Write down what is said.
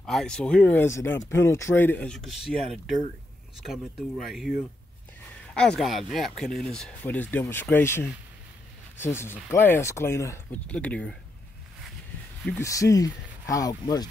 All right, so here is it unpenetrated. As you can see how the dirt is coming through right here. I just got a napkin in this for this demonstration since it's a glass cleaner. But look at here. You can see how much